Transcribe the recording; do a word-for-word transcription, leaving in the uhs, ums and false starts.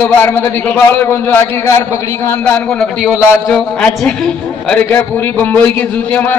बार में तो निकल बाड़ो कौन जो आखिरकार पकड़ी खानदान को नकटी औलाद जो। अच्छा। अरे क्या पूरी बम्बई की जूतियां मार।